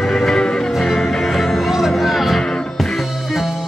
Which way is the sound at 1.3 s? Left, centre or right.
Centre.